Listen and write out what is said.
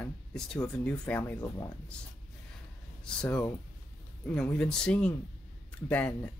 Is two of a new family of the Ones. So, you know, we've been seeing Ben.